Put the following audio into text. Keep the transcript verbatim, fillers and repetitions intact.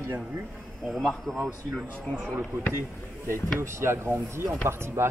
Bien vu. On remarquera aussi le liston sur le côté qui a été aussi agrandi en partie basse.